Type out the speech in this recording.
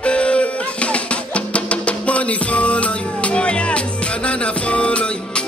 Money fall on you. Oh, yes. Banana fall on you.